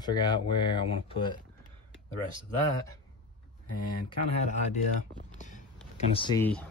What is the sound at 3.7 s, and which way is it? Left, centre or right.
Speech, left.